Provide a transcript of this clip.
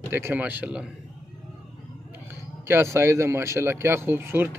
देखें माशाल्लाह क्या साइज़ है, माशाल्लाह क्या खूबसूरती।